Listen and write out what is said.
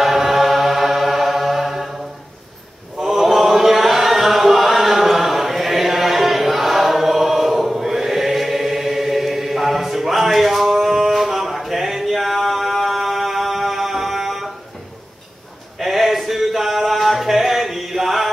Palasuwayo Mama Kenya. Esutala Kenila.